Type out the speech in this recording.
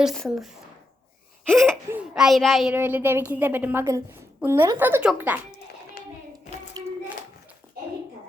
Alırsınız. Hayır hayır, öyle demek istemedim. Bakın, bunların tadı çok güzel.